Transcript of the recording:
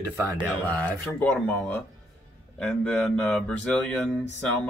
To find out live. From Guatemala. And then Brazilian salmon.